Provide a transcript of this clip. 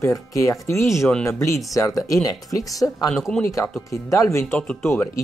Perché Activision, Blizzard e Netflix hanno comunicato che dal 28 ottobre i